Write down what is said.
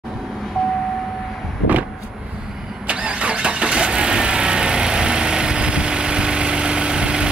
(no speech)